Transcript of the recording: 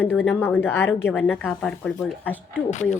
ನಮ್ಮ ಒಂದು ಆರೋಗ್ಯವನ್ನು ಕಾಪಾಡಿಕೊಳ್ಬೋದು. ಅಷ್ಟು ಉಪಯೋಗ.